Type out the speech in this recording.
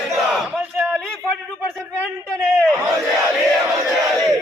అమలు చేయాలి 42% వెంటనే.